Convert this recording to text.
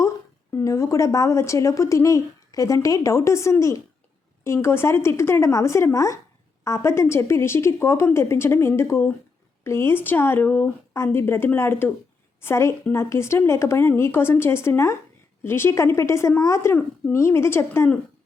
నువ్వు కూడా బావ వచ్చేలోపు తినేయ్, లేదంటే డౌట్ వస్తుంది. ఇంకోసారి తిట్లు తినడం అవసరమా? అబద్ధం చెప్పి రిషికి కోపం తెప్పించడం ఎందుకు? ప్లీజ్ చారు అంది బ్రతిమలాడుతూ. సరే, నాకు ఇష్టం లేకపోయినా నీకోసం చేస్తున్నా. రిషి కనిపెట్టేస్తే మాత్రం నీ మీద చెప్తాను.